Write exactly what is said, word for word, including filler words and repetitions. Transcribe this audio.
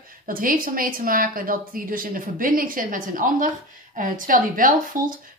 Dat heeft ermee te maken dat hij dus in een verbinding zit met een ander, uh, terwijl hij wel voelt.